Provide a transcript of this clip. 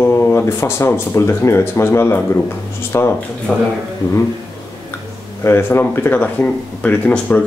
Αντιφά Sound στο Πολυτεχνείο, έτσι, μαζί με άλλα group. Σωστά; Θέλω να μου πείτε καταρχήν περί τίνος πρόκειται.